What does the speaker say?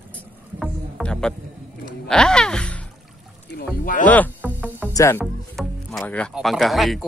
Dapat. Ah. Loh. Jan. Malah gak pangkah.